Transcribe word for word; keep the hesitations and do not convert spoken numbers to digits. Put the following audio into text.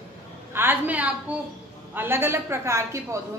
आज मैं आपको अलग अलग प्रकार के पौधों।